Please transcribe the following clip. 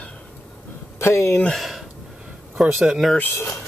Pain. Of course, that nurse